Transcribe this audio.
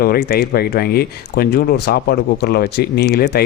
ரூபாய்க்கு தயிர் பாக்கெட் வாங்கி கொஞ்சோண்டு ஒரு சாப்பாடு குக்கரில் வச்சு நீங்களே தயிர்.